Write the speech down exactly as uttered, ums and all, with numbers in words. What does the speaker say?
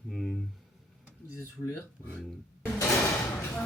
음. 이제 졸려요? 음.